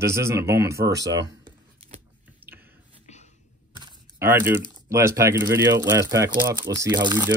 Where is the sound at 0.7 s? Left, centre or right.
Right.